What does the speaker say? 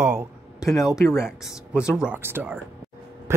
Penelope Rex was a rock star.